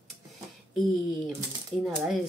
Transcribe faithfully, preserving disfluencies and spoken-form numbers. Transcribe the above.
Y, y nada,